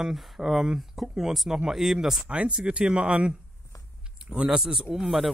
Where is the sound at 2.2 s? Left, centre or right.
Right.